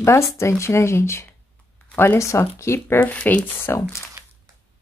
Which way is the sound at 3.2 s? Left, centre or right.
Centre.